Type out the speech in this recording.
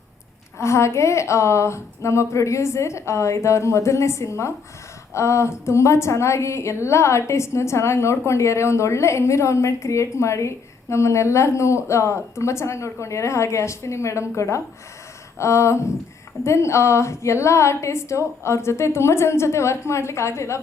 ಹಾಗೆ ನಮ್ಮ ಪ್ರೊಡ್ಯೂಸರ್, ಇದು ಅವ್ರ ಮೊದಲನೇ ಸಿನಿಮಾ. ತುಂಬ ಚೆನ್ನಾಗಿ ಎಲ್ಲ ಆರ್ಟಿಸ್ಟ್ನು ಚೆನ್ನಾಗಿ ನೋಡ್ಕೊಂಡಿದ್ದಾರೆ. ಒಂದು ಒಳ್ಳೆ ಎನ್ವಿರಾನ್ಮೆಂಟ್ ಕ್ರಿಯೇಟ್ ಮಾಡಿ ನಮ್ಮನ್ನೆಲ್ಲರನ್ನೂ ತುಂಬ ಚೆನ್ನಾಗಿ ನೋಡ್ಕೊಂಡಿದ್ದಾರೆ. ಹಾಗೆ ಅಶ್ವಿನಿ ಮೇಡಮ್ ಕೂಡ. Then ಎಲ್ಲ ಆರ್ಟಿಸ್ಟು ಅವ್ರ ಜೊತೆ, ತುಂಬ ಜನ ಜೊತೆ ವರ್ಕ್ ಮಾಡ್ಲಿಕ್ಕೆ ಆಗಲಿಲ್ಲ.